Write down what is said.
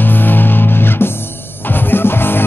(no speech)